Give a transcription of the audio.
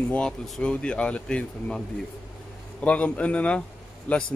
مواطن سعودي عالقين في المالديف، رغم أننا لسنا.